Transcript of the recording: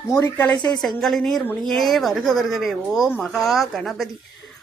மூரிக்கலைசை செங்கழு நீர் முனியே வருக வருகவே. ஓம் மகா கணபதி.